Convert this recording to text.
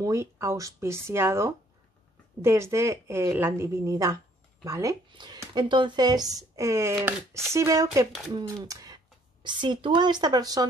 Muy auspiciado desde la divinidad, ¿vale? Entonces, sí veo que si tú a esta persona